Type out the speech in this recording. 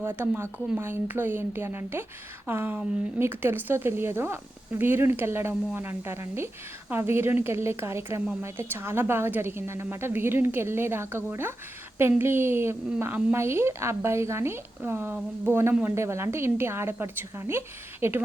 తర్వాత మాకు మా ఇంట్లో ఏంటి అని అంటే మీకు తెలుసో తెలియదో వీరునికి వెళ్ళడము అని అంటారండి. ఆ వీరునికి వెళ్ళే కార్యక్రమం అయితే చాలా బాగా జరిగిందన్నమాట. వీరునికి వెళ్ళేదాకా కూడా పెళ్ళి అమ్మాయి అబ్బాయి కానీ బోనం వండేవాళ్ళు, అంటే ఇంటి ఆడపడుచు కానీ ఎటువంటి.